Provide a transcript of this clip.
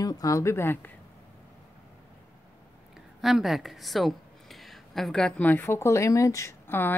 I'll be back. I'm back. So I've got my focal image. I